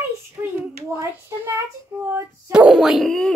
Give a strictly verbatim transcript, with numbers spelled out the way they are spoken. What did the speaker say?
Ice cream. What's the magic word? Boing.